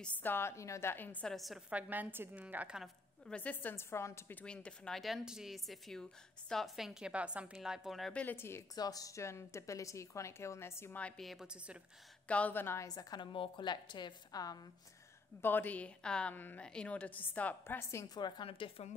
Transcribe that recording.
Start, you know, that instead of sort of fragmented in a kind of resistance front between different identities, if you start thinking about something like vulnerability, exhaustion, debility, chronic illness, you might be able to sort of galvanize a kind of more collective body in order to start pressing for a kind of different